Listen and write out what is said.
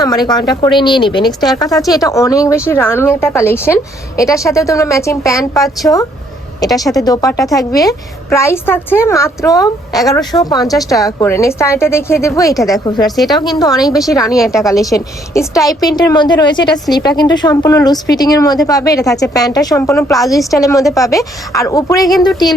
নাম্বারে কন্ট্যাক্ট করে নিয়ে নেবে। নেক্সট এর কথা আছে, এটা অনেক বেশি রানিং একটা কালেকশন। এটার সাথে তোমরা ম্যাচিং প্যান্ট পাচ্ছ, এটার সাথে দোপাট্টা থাকবে। প্রাইস থাকছে মাত্র 1150 টাকা করে। নেক্সট আরেকটা দেখিয়ে দেবো। এটা দেখো ফিয়ার্স, এটাও কিন্তু অনেক বেশি রানিং একটা কালেকশন। স্টাইপ প্রিন্টের মধ্যে রয়েছে। এটা স্লিপটা কিন্তু সম্পূর্ণ লুজ ফিটিং এর মধ্যে পাবে। এটা থাকছে প্যান্টটা সম্পূর্ণ প্লাজো স্টাইলের মধ্যে পাবে। আর উপরে কিন্তু টিল।